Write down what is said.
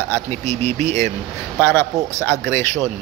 At ni PBBM para po sa aggression.